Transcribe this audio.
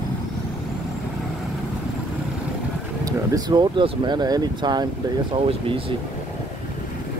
Yeah, this road doesn't matter any time, it's always busy.